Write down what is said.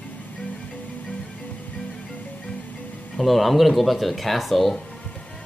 Hold on, I'm gonna go back to the castle.